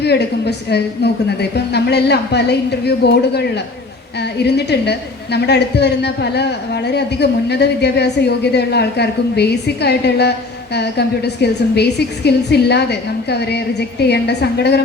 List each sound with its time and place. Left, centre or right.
0.0 s a woman's voice: left